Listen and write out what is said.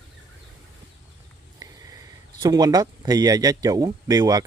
Xung quanh đất thì gia chủ đều.